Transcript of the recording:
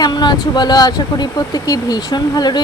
কেমন আছো বলো? আশা করি প্রত্যেকেই ভীষণ ভালো।